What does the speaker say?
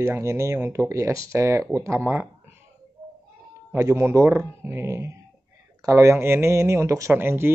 Yang ini untuk ISC utama, maju mundur nih. Kalau yang ini untuk sound engine.